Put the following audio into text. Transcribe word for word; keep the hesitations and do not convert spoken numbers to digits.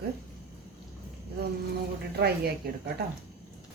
ഇതൊന്നുകൂടി dry ആക്കി എടുക്കാം കേട്ടോ.